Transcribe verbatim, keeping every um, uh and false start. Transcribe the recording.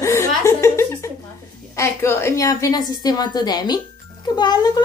Guarda, l'ho sistemato. Ecco, e mi ha appena sistemato Demi. Che bella con